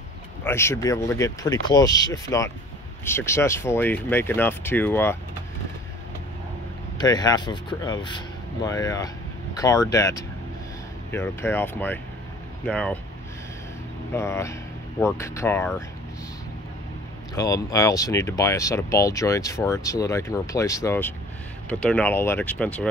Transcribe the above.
I should be able to get pretty close, if not successfully, make enough to pay half of my car debt, to pay off my now work car. I also need to buy a set of ball joints for it so that I can replace those, but they're not all that expensive.